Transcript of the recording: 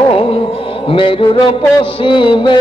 মেরুর পশ্চিমে।